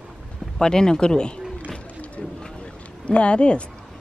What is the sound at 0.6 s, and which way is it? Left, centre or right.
Speech, centre.